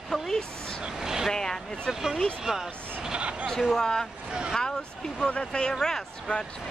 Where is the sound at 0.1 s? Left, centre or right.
Centre.